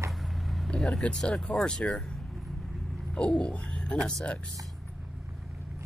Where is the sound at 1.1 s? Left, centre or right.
Centre.